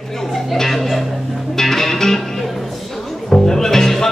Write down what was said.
חבר'ה, משיכה.